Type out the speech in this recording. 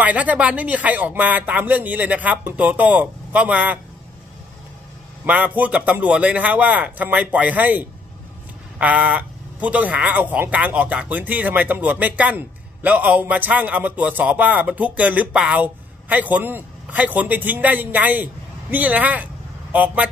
ฝ่ายรัฐบาลไม่มีใครออกมาตามเรื่องนี้เลยนะครับคุณโตโต้ก็ มาพูดกับตำรวจเลยนะฮะว่าทำไมปล่อยให้ ผู้ต้องหาเอาของกลางออกจากพื้นที่ทำไมตำรวจไม่กั้นแล้วเอามาชั่งเอามาตรวจสอบว่าบรรทุกเกินหรือเปล่าให้ขนไปทิ้งได้ยังไงนี่แหละฮะออกมา